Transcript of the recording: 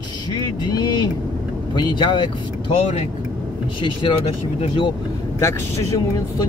3 dni, poniedziałek, wtorek, dzisiaj środa się wydarzyło. Tak szczerze mówiąc, to